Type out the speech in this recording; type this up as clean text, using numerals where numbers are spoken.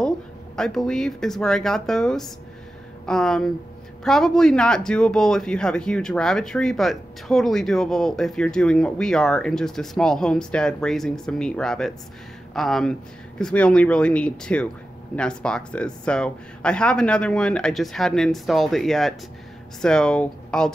I believe, is where I got those. Probably not doable if you have a huge rabbitry, but totally doable if you're doing what we are in just a small homestead raising some meat rabbits, because we only really need 2 nest boxes. So I have another one, I just hadn't installed it yet, so I'll